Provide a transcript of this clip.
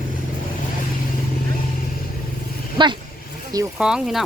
ไป หิ้วของพี่น้อง